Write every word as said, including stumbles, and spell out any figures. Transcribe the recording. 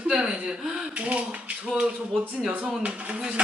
그때는 이제 와, 저, 저 멋진 여성은 누구신?